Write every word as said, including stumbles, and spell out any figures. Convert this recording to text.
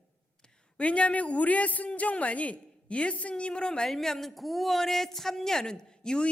왜냐하면 우리의 순종만이 예수님으로 말미암는 구원에 참여하는 유일.